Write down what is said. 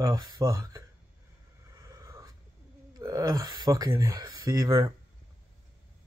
Oh, fuck. Fucking fever.